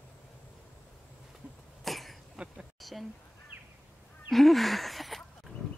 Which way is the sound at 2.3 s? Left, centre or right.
Right.